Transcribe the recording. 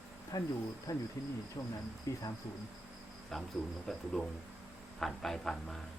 ท่านอยู่ที่นี่ช่วงนั้นปี30 30มันก็ธุดงค์ผ่านไปผ่านมา